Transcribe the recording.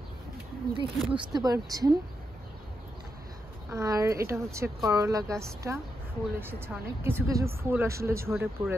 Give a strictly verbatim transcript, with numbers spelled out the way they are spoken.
দেখে বুঝতে পারছেন। আর এটা হচ্ছে করলা গাছটা, ফুল এসেছে অনেক, কিছু কিছু ফুল আসলে ঝরে পড়ে।